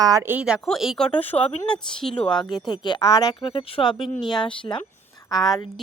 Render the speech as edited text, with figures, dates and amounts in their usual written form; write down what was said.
আর এই দেখো, এই কটা সোয়াবিন না ছিল আগে থেকে, আর এক প্যাকেট সোয়াবিন নিয়ে আসলাম। আর